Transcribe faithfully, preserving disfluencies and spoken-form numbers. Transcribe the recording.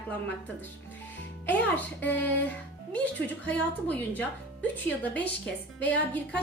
Kaynaklanmaktadır. Eğer e, bir çocuk hayatı boyunca üç ya da beş kez veya birkaç